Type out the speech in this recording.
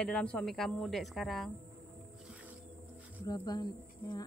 Dalam suami kamu, Dek, sekarang? Berapa ya.